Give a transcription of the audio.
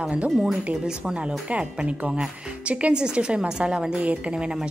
வந்து 3 table spoon அளவுக்கு add பண்ணிக்கோங்க. சிக்கன் 65 மசாலா வந்து ஏற்கனவே நம்ம